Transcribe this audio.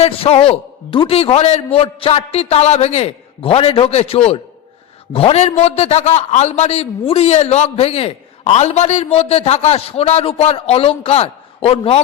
সহ দুটি ঘরের মোট চারটি তালা ভেঙে ঘরে ঢোকে চোর। ঘরের মধ্যে থাকা আলমারি মুড়িয়ে লক ভেঙে আলমারির মধ্যে থাকা সোনার উপর অলংকার ও।